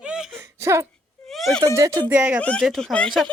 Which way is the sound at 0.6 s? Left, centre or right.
Right.